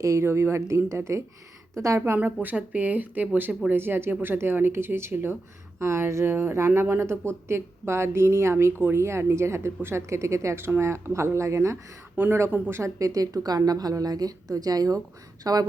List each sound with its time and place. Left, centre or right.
0.0 s a woman's voice: right
2.1 s speech: right
12.1 s speech: right
12.7 s a woman's voice: right